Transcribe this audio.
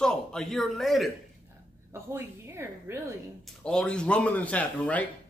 So, a year later. A whole year, really? All these rumblings happen, right?